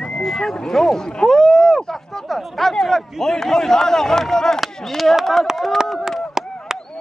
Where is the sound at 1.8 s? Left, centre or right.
Centre.